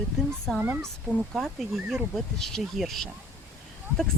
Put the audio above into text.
Тим самим спонукати її робити ще гірше. Так.